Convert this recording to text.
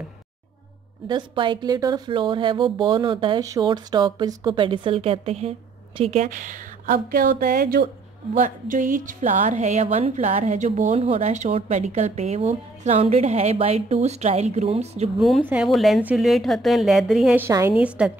The spikelet और floor है वो बोर्न होता है शॉर्ट स्टॉक पे, जिसको पेडिसल कहते हैं, ठीक है। अब क्या होता है, जो ईच फ्लावर है या वन फ्लावर है जो बोर्न हो रहा है शॉर्ट पेडिकल पे, वो सराउंडेड है बाय टू स्ट्राइल ग्रूम्स। जो ग्रूम्स हैं वो लेंसुलेट होते हैं, लेदरी हैं, शाइनी।